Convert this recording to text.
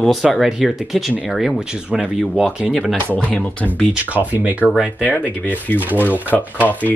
We'll start right here at the kitchen area, which is whenever you walk in, you have a nice little Hamilton Beach coffee maker right there. They give you a few Royal Cup coffee.